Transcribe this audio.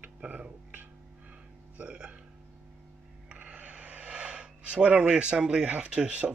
About there. So when on reassembly, you have to sort of